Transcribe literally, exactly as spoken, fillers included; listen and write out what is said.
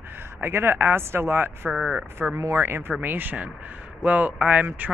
I get asked a lot for, for more information. Well, I'm trying.